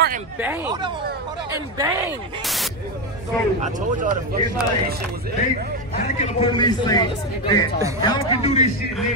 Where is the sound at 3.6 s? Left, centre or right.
Right.